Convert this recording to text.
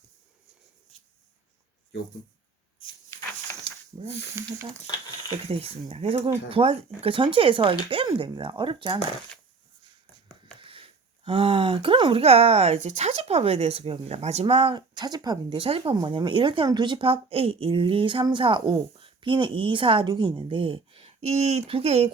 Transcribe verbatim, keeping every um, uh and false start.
여 분. 몰라, 그냥 해봐. 이렇게 돼 있습니다. 그래서 그럼 구하, 그러니까 전체에서 이게 빼면 됩니다. 어렵지 않아요. 아, 그러면 우리가 이제 차집합에 대해서 배웁니다. 마지막 차집합인데, 차집합은 뭐냐면, 이를테면 두 집합 A 일, 이, 삼, 사, 오, B는 이, 사, 육이 있는데, 이 두 개의